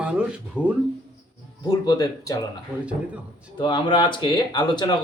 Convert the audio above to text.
মানুষ ভুল ভুল পথে চালনা। পরিচালিত হচ্ছে। তো আমরা আজকে আলোচনা।